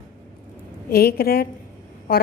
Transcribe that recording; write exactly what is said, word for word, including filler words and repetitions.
एक रेड और।